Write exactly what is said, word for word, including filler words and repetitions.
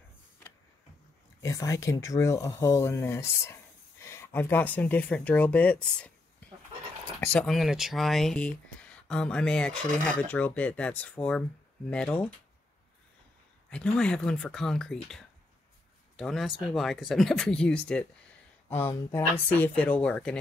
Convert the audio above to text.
If I can drill a hole in this. I've got some different drill bits, so I'm gonna try. Um, I may actually have a drill bit that's for metal. I know I have one for concrete. Don't ask me why, 'cause I've never used it. Um, but I'll see if it'll work. And